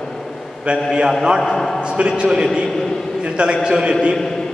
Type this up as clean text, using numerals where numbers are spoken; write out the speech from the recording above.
When we are not spiritually deep, intellectually deep.